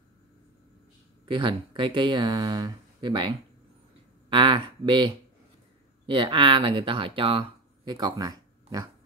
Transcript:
Cái hình cái bảng A B. Như vậy A là người ta họ cho cái cột này. Đó.